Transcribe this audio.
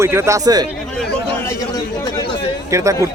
ওই ক্রেতা আছে? ক্রেতা।